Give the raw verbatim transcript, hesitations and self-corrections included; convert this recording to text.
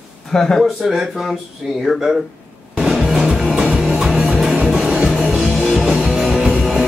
You want a set of headphones so you can hear better?